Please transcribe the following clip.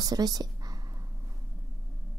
するし。